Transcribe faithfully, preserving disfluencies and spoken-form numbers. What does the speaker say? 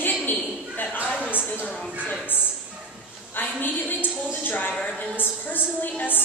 Hit me that I was in the wrong place. I immediately told the driver and was personally escorted.